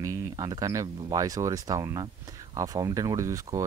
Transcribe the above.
అందుకనే voice over ఇస్తూ ఉన్నా. ఆ ఫౌంటైన్ కూడా చూసుకోవచ్చు.